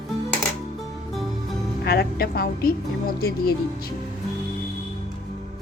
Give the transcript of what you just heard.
আর একটা পাউরুটি এর মধ্যে দিয়ে দিচ্ছি।